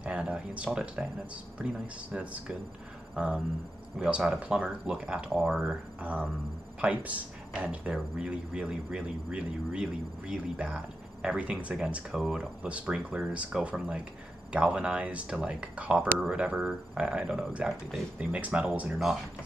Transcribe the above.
And he installed it today, and it's pretty nice. It's good. We also had a plumber look at our pipes, and they're really, really, really, really, really, really bad. Everything's against code. All the sprinklers go from like galvanized to like copper or whatever. I don't know exactly. They mix metals and are not.